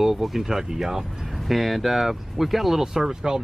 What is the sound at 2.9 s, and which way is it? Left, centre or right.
Speech, centre.